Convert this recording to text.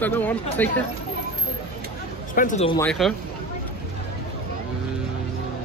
So go on, take it. Spencer doesn't like her.